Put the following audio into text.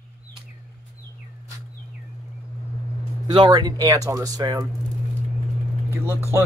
There's already an ant on this fan. You look close.